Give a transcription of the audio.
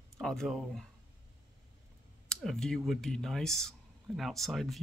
Although a view would be nice, an outside view.